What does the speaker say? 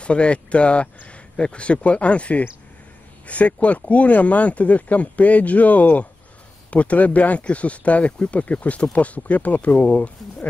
Fretta, ecco, anzi, se qualcuno è amante del campeggio potrebbe anche sostare qui, perché questo posto qui è proprio